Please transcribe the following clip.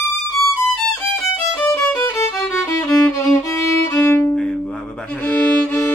Ayun, bumababa siya.